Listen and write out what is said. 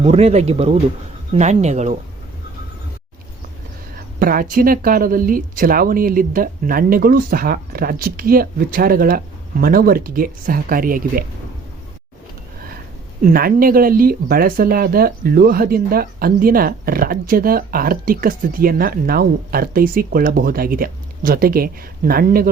ಮೂರನೇದಾಗಿ ಬರುವುದು ನಾಣ್ಯಗಳು. ಪ್ರಾಚೀನ ಕಾಲದಲ್ಲಿ ಚಲಾವಣೆಯಲ್ಲಿದ್ದ ನಾಣ್ಯಗಳೂ ಸಹ ರಾಜಕೀಯ ವಿಚಾರಗಳ ಮನವರಿಕೆಗೆ ಸಹಕಾರಿಯಾಗಿವೆ. ನಾಣ್ಯಗಳಲ್ಲಿ ಬಳಸಲಾದ ಲೋಹದಿಂದ ಅಂದಿನ ರಾಜ್ಯದ ಆರ್ಥಿಕ ಸ್ಥಿತಿಯನ್ನು ನಾವು ಅರ್ಥೈಸಿಕೊಳ್ಳಬಹುದಾಗಿದೆ. ಜೊತೆಗೆ ನಾಣ್ಯಗಳು.